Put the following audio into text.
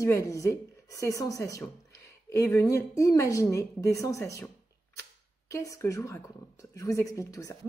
Visualiser ces sensations et venir imaginer des sensations. Qu'est-ce que je vous raconte? Je vous explique tout ça.